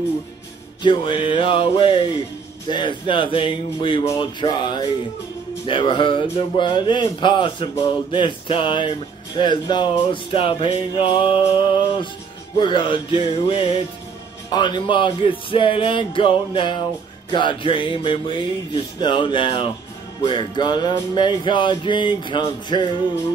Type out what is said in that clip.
Doing it our way, there's nothing we won't try. Never heard the word impossible this time. There's no stopping us. We're gonna do it. On your mark, get set, and go now. Got a dream and we just know now. We're gonna make our dream come true.